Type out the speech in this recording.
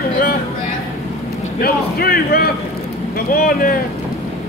Ref. That was three, ref. Come on now.